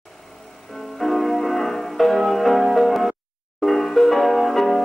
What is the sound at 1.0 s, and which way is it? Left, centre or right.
Music, centre.